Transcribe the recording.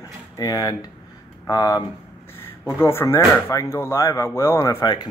And we'll go from there. If I can go live, I will, and if I can